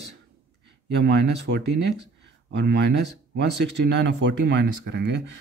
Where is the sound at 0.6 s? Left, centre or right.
Right.